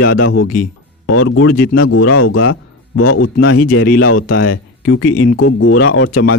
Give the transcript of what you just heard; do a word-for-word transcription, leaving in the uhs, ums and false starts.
ज़्यादा होगी। और गुड़ जितना गोरा होगा वह उतना ही जहरीला होता है, क्योंकि इनको गोरा और चमक।